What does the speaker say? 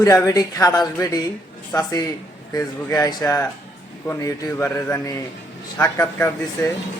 বুড়া বেটি খাটাস বেটি চাচি ফেসবুকে আইসা কোন ইউটিউবারে জানি সাক্ষাৎকার দিছে।